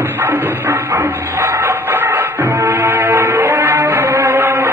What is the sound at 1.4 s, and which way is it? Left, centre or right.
Music, right.